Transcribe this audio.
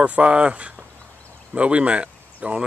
R5 Mobi mat. Going.